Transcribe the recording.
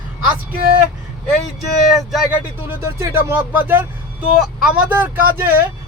আজকে এই যে জায়গাটি তুলে ধরছি এটা মগবাজার। তো আমাদের কাজে